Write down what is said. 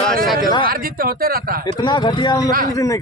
हार जीत तो होते रहता है। इतना घटिया हम लोग किसी दिन नहीं।